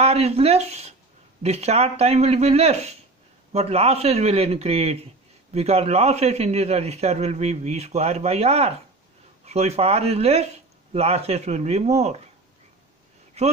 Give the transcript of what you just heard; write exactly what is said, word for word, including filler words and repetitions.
R is less, discharge time will be less, but losses will increase because losses in the resistor will be V square by R. So if R is less, losses will be more. So